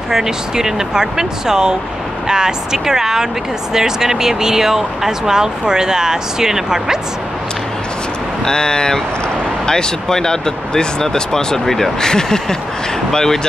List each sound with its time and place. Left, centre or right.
0.1 s speech: centre
8.5 s speech: centre